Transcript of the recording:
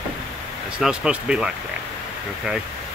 It's not supposed to be like that, okay?